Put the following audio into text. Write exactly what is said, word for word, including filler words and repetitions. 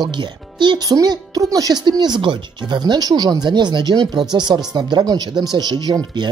G. I w sumie trudno się z tym nie zgodzić. We wnętrzu urządzenia znajdziemy procesor Snapdragon siedemset sześćdziesiąt pięć.